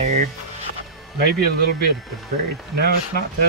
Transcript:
There. Maybe a little bit at the very, no, it's not.